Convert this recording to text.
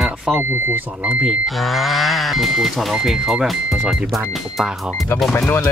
เฝ้าคุณครูสอนร้องเพลง คุณครูสอนร้องเพลงเขาแบบมาสอนที่บ้านโอป้าเขา ระบบ manual เลย